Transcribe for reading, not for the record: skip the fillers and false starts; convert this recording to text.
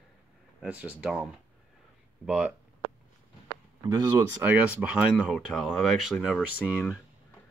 That's just dumb. But this is what's, I guess, behind the hotel. I've actually never seen.